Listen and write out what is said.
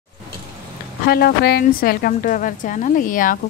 Hello friends, welcome to our channel. ఈ ఆకు.